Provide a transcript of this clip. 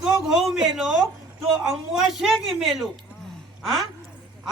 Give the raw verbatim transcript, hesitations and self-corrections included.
तो घोव मेलो, तो अमवाशेक मेलो. हा.